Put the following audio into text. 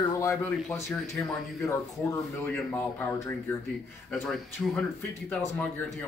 Reliability Plus here at Tameron, you get our 250,000 mile powertrain guarantee. That's right, 250,000 mile guarantee.